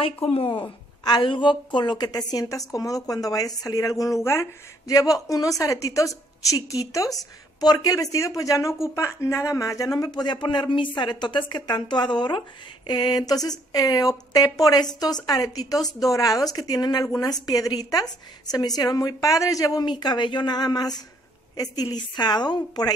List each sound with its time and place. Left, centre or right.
1.7 s speech: left
4.2 s speech: left
4.8 s speech: left
8.9 s speech: left
17.0 s speech: left
18.5 s a woman's voice: left
21.9 s speech: left